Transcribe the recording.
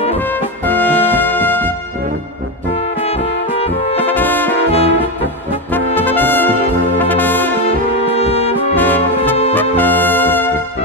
(no speech)